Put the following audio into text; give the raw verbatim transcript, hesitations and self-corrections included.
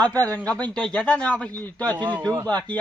આપણે રંગાભાઈ તો ગયા હતા ને, આ પછી તો લીધું બાકી.